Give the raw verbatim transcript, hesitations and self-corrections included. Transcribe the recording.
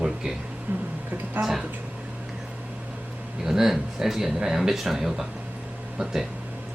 볼게. 음, 그렇게 따라도 줘. 이거는 쌀죽이 아니라 양배추랑 애호박. 어때?